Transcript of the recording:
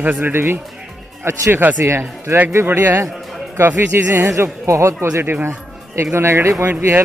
Facility भी अच्छी खासी है, ट्रैक भी बढ़िया है, काफ़ी चीज़ें हैं जो बहुत पॉजिटिव हैं। एक दो नेगेटिव पॉइंट भी है।